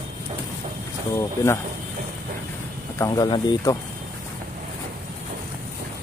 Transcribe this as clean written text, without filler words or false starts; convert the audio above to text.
So okay na. Natanggal na dito.